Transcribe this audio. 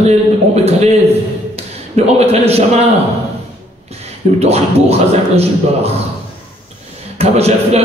מעומק הלב, מעומק הנשמה, ומתוך חיבור חזק להשם יתברך. כמה שהתפילה.